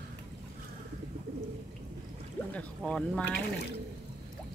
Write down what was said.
มันก็ขอนไม้เนี่ย